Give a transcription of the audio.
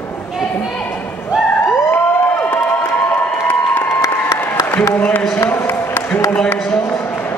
Come on by yourself. Come on by yourself.